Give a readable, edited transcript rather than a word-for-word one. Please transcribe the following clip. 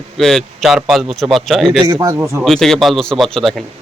4-5 বছর বাচ্চা। 2 থেকে 5 বছর। 2 থেকে 5 বছর বাচ্চা দেখেন।